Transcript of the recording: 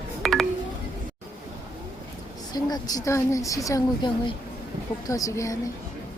생각지도 않은 시장 구경을 복 터지게 하네.